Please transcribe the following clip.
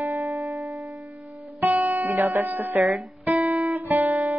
You know that's the third.